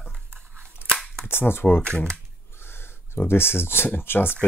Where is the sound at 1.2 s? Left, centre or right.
Left.